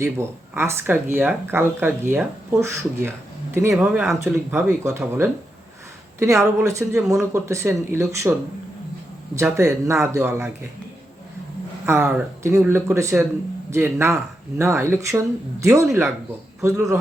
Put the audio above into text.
দিব, আজকা গিয়া, কালকা গিয়া, পরশু গিয়া। তিনি এভাবে আঞ্চলিকভাবেই কথা বলেন। তিনি আরও বলেছেন যে মনে করতেছেন ইলেকশন যাতে না দেওয়া লাগে। আর তিনি উল্লেখ করেছেন যে না না, ইলেকশন দিওনি লাগবো। ফজলুর।